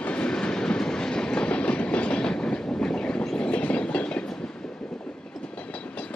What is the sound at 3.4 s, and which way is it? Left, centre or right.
Train, left.